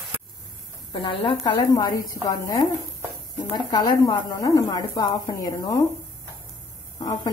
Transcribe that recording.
இப்போ நல்லா கலர் மாறிடுச்சு பாருங்க. இந்த மாதிரி கலர் மாறினோன்னா நம்ம அடுப்பை ஆஃப் பண்ணிடணும். ஆஃப்.